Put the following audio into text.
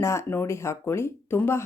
ನೋಡಿ ಹಾಕ್ಕೊಳ್ಳಿ. ತುಂಬ.